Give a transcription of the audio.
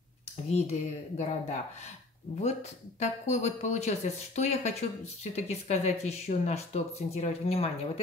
виды, города. Вот такой вот получился. Что я хочу все-таки сказать еще, на что акцентировать внимание. Вот.